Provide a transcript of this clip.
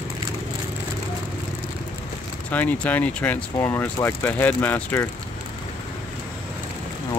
Tiny, tiny Transformers like the Headmaster. Or